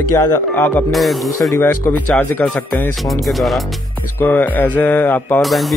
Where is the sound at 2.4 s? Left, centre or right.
Centre.